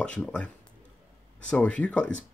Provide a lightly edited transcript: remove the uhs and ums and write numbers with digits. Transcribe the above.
Fortunately. So if you've got these